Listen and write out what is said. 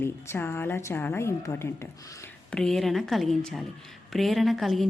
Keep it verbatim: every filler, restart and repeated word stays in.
చాలా చాలా ఇంపార్టెంట్. ప్రేరణ కలిగించాలి. ప్రేరణ కలిగి.